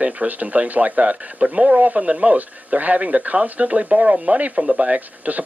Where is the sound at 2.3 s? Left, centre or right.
Right.